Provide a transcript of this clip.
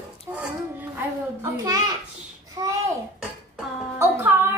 I will do. Okay. Okay. Oh, car.